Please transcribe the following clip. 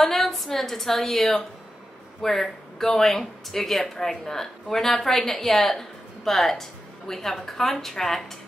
Announcement to tell you we're going to get pregnant. We're not pregnant yet, but we have a contract.